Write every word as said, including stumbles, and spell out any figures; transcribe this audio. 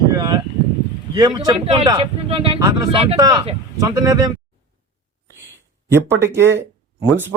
ఏమి చెప్పుకుంటా అతను సొంత సొంత నిర్ణయం. ఇప్పటికే మున్సిపల్.